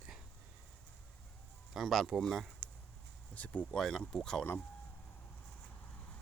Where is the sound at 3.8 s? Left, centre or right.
Centre.